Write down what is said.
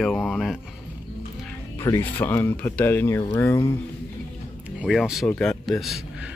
On it. Pretty fun. Put that in your room. We also got this.